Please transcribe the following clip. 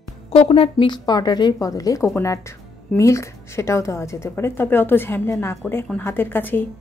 Coconut milk পাউডারের বদলে coconut milk সেটাও দেওয়া যেতে পারে, তবে অত ঝামেলা না করে এখন হাতের কাছেই।